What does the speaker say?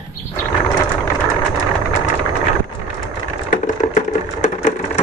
(no speech)